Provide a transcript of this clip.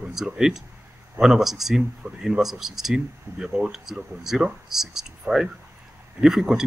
0.08. 1 over 16 for the inverse of 16 will be about 0.0625. And if we continue